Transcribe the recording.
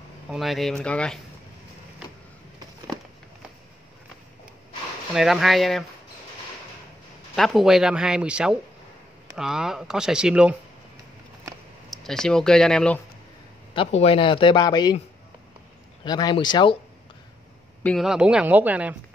Con này thì mình coi coi. Con này RAM 2 nha anh em. Tab Huawei RAM 2 16. Đó, có xài sim luôn. Xài sim ok cho anh em luôn. Tab Huawei này là T3 7 inch. RAM 2 16. Pin của nó là 4001 nha anh em.